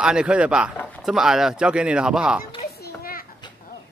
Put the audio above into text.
啊，你可以了吧？这么矮了，交给你了，好不好？不行啊。